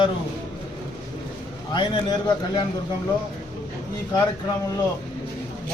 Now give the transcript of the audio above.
గారు ఆయన నేరుగా కళ్యాణదుర్గంలో ఈ కార్యక్రమంలో.